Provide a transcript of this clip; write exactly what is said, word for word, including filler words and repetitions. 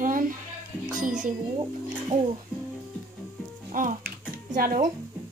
One cheesy warp. Oh. Oh, is that all?